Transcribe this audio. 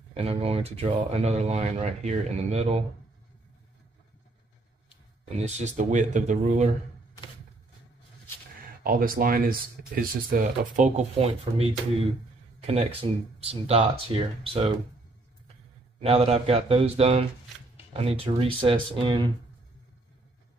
And I'm going to draw another line right here in the middle. And it's just the width of the ruler. All this line is just a focal point for me to connect some dots here. So now that I've got those done, I need to recess in.